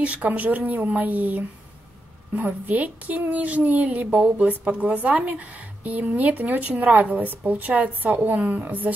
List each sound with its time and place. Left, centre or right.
0.0 s a woman's voice: right